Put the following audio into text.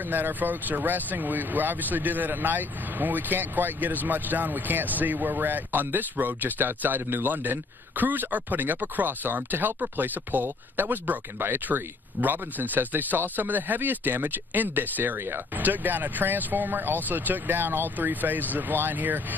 That our folks are resting. We obviously do that at night when we can't quite get as much done. We can't see where we're at. On this road just outside of New London, crews are putting up a crossarm to help replace a pole that was broken by a tree. Robinson says they saw some of the heaviest damage in this area. Took down a transformer, also took down all three phases of line here.